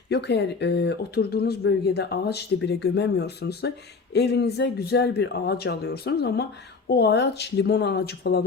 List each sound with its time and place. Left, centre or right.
0.1 s speech: left